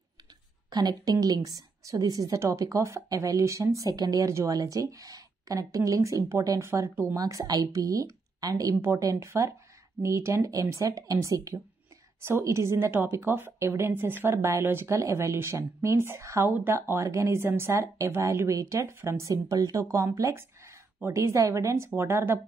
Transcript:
Connecting links. So this is the topic of evolution, second year zoology. Connecting links important for 2 marks IPE and important for NEET and EAMCET MCQ. So it is in the topic of evidences for biological evolution, means how the organisms are evaluated from simple to complex. What is the evidence? What are the